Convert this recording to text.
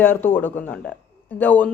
ചേർത്ത് കൊടുക്കുന്നുണ്ട്. ഇത്.